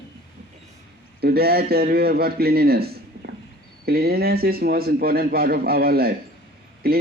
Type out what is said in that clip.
Today I tell you about cleanliness. Cleanliness is most important part of our life.